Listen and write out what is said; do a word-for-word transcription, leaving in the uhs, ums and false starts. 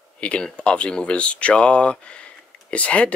He can obviously move his jaw. His head